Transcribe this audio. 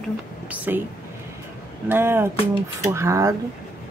Não sei, né? Tem um forrado.